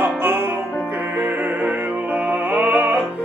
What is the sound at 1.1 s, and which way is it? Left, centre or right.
Music, right.